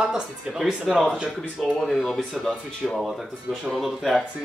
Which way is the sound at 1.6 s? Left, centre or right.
Centre.